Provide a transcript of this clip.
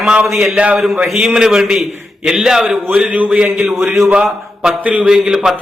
പരമാവധി എല്ലാവരും റഹീമിന് വേണ്ടി എല്ലാവരും 1 രൂപയെങ്കിൽ 1 രൂപ, 10 രൂപയെങ്കിൽ 10.